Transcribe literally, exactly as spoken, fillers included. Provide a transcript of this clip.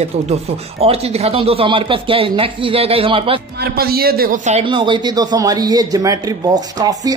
तो दोस्तों और चीज दिखाता हूँ दोस्तों हमारे पास क्या है। नेक्स्ट चीज है गाइस हमारे पास, हमारे पास ये देखो साइड में हो गई थी दोस्तों हमारी ये ज्योमेट्री बॉक्स, काफी।